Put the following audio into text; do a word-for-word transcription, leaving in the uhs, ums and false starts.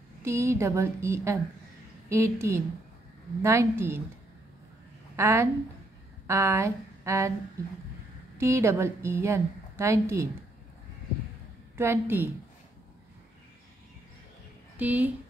T double E N eighteen nineteen N I N E T double E N nineteen twenty T.